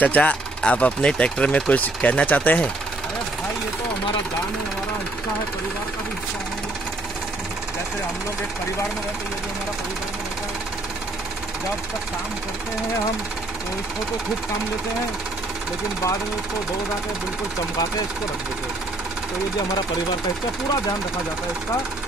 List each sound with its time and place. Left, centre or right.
0.0 s speech: centre